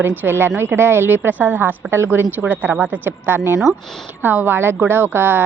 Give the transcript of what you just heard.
గురించి వెళ్ళాను. ఇక్కడ ఎల్వి ప్రసాద్ హాస్పిటల్ గురించి కూడా తర్వాత చెప్తాను నేను. వాళ్ళకి కూడా ఒక